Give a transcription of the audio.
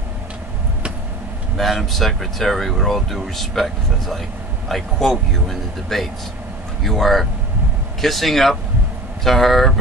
Madam Secretary, with all due respect, as I quote you in the debates, you are kissing up to her.